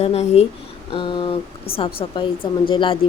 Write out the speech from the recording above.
नाही साफसफाईचं म्हणजे लादी.